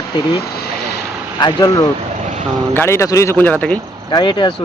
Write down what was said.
3 Aizawl road. গাড়িটা চুরি হয়েছে কোন জায়গা থেকে? গাড়িটা।